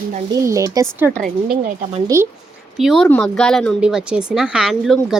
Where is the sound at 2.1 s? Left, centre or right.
Centre.